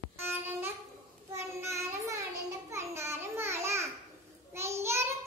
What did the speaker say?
പൊന്നാര മാടന്റെ പൊന്നാര മാള വലിയൊരു.